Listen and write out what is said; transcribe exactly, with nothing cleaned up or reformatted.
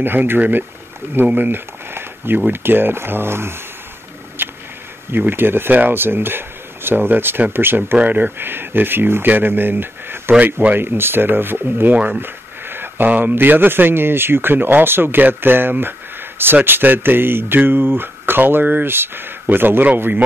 hundred lumen, you would get um, you would get a thousand. So that's ten percent brighter if you get them in bright white instead of warm. Um, the other thing is you can also get them such that they do colors with a little remote.